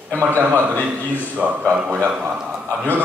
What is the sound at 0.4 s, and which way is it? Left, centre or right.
Speech, right.